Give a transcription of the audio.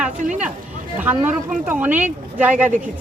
আসেনি না, ধান্য রোপণ তো অনেক জায়গা দেখেছি।